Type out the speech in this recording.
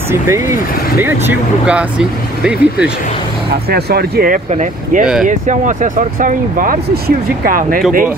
Assim, bem, bem antigo pro carro, assim, bem vintage. Acessório de época, né? E esse é um acessório que saiu em vários estilos de carro, né?